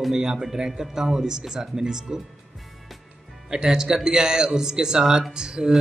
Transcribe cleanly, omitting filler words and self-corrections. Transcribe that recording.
मैं यहाँ पे ड्रैग करता हूँ और इसके साथ मैंने इसको अटैच कर दिया है। और उसके साथ।